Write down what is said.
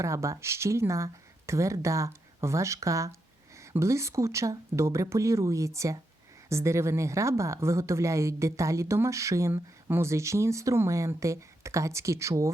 Граба щільна, тверда, важка, блискуча, добре полірується. З деревини граба виготовляють деталі до машин, музичні інструменти, ткацькі човни.